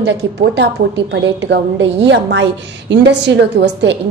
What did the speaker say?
పోటాపోటీ పడేట్టుగా ఉండే ఈ అమ్మాయి ఇండస్ట్రీలోకి వస్తే.